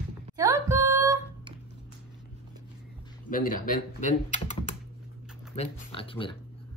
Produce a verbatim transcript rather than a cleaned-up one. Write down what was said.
Choco. Ven, mira, ven, ven. Ven, aquí mira.